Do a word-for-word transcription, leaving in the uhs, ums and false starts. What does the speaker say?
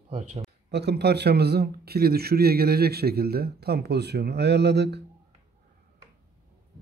Parça. Bakın parçamızın kilidi şuraya gelecek şekilde tam pozisyonu ayarladık.